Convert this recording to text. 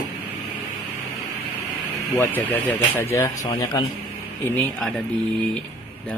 Buat jaga-jaga saja, soalnya kan ini ada di dalam.